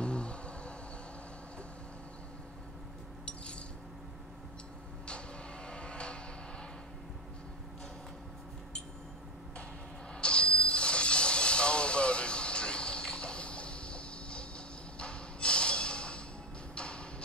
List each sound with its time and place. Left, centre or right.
0.0 s insect: left
5.7 s vehicle: left
10.1 s a sound: left
16.7 s music: left